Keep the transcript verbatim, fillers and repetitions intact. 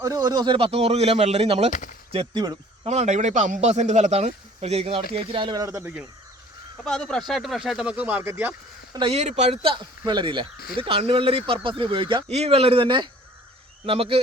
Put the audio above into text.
ഒരു ഒരു ദിവസം ഒരു പത്ത് നൂറ് കിലോ വെള്ളരി നമ്മൾ ചെത്തി വിടും. നമ്മളുണ്ട് ഇവിടെ ഇപ്പോൾ അമ്പത് സെൻറ്റ് സ്ഥലത്താണ് വെച്ചിരിക്കുന്നത്. അവിടെ ചേച്ചി രാവിലെ വെള്ളം എടുത്തിട്ടിരിക്കുകയാണ്. അപ്പോൾ അത് ഫ്രഷായിട്ട് ഫ്രഷായിട്ട് നമുക്ക് മാർക്കറ്റ് ചെയ്യാം. കണ്ടോ, ഈ ഒരു പഴുത്ത വെള്ളരിയില്ലേ, ഇത് കണ്ണ് വെള്ളരി പർപ്പസിന് ഉപയോഗിക്കാം. ഈ വെള്ളരി തന്നെ നമുക്ക്.